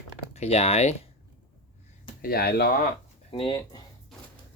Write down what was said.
ขยายล้ออันนี้